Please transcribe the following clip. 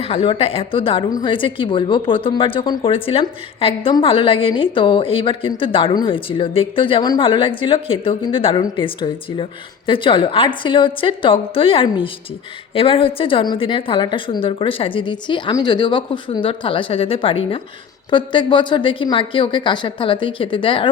হালুয়াটা এত দারুণ হয়েছে কি বলবো, প্রথমবার যখন করেছিলাম একদম ভালো লাগেনি, তো এইবার কিন্তু দারুণ হয়েছিল। দেখতেও যেমন ভালো লাগছিল, খেতেও কিন্তু দারুণ টেস্ট হয়েছিল। তো চলো, আর ছিল হচ্ছে টক দই আর মিষ্টি। এবার হচ্ছে জন্মদিনের থালাটা সুন্দর করে সাজিয়ে দিচ্ছি। আমি যদিও বা খুব সুন্দর থালা সাজাতে পারি না, প্রত্যেক বছর দেখি মাকে ওকে কাঁসার থালাতেই খেতে দেয়। আর